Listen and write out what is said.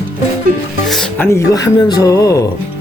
아니, 이거 하면서.